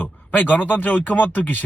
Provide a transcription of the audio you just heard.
ভাই, গণতন্ত্রের ঐক্যমত্য কিসের?